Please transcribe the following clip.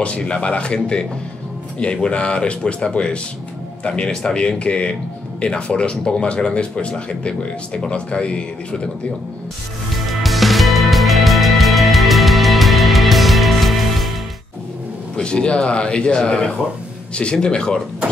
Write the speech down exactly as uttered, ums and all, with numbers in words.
Si la va la gente y hay buena respuesta, pues también está bien que en aforos un poco más grandes pues la gente pues te conozca y disfrute contigo. Pues ella, ella ¿Se siente mejor? Se siente mejor.